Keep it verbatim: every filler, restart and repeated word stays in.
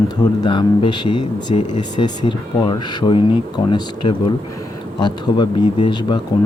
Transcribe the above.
বন্ধুর দাম বেশি যে এসএসসির পর সৈনিক, কনস্টেবল অথবা বিদেশ বা কোনো।